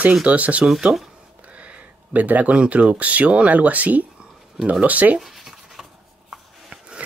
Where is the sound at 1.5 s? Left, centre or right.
Right.